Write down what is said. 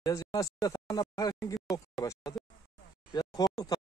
Biraz yanaşınca tavana bakarken yine kokmaya başladı. Biraz korktuk tabii.